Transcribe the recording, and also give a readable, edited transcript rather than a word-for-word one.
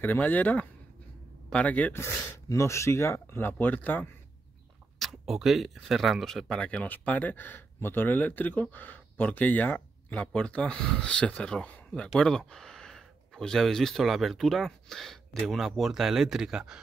Cremallera para que no siga la puerta, ok, cerrándose, para que nos pare motor eléctrico, porque ya la puerta se cerró, ¿de acuerdo? Pues ya habéis visto la apertura de una puerta eléctrica.